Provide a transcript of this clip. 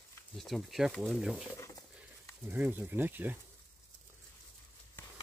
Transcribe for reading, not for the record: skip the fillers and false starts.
Just don't be careful with them, don't hurt himself for next year.